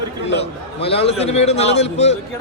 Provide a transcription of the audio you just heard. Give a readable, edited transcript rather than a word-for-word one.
മലയാള സിനിമയുടെ നിലനിൽപ്പ്.